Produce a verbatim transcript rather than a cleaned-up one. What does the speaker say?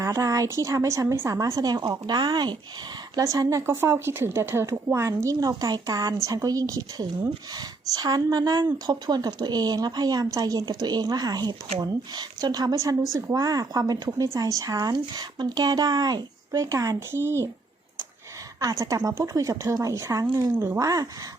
อะไรที่ทำให้ฉันไม่สามารถแสดงออกได้ แล้วฉันน่ะก็เฝ้าคิดถึงแต่เธอทุกวัน ยิ่งเราไกลกัน ฉันก็ยิ่งคิดถึง ฉันมานั่งทบทวนกับตัวเอง และพยายามใจเย็นกับตัวเองและหาเหตุผล จนทำให้ฉันรู้สึกว่าความเป็นทุกข์ในใจฉัน มันแก้ได้ด้วยการที่ อาจจะกลับมาพูดคุยกับเธอมาอีกครั้งหนึ่งหรือว่า